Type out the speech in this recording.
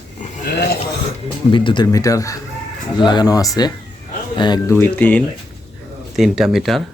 বিদ্যুতের মিটার লাগানো আছে, 1 2 3, তিনটা মিটার।